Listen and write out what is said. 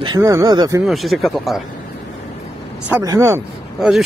الحمام هذا فين ما مشيتي كتلقاه. صحاب الحمام اجي.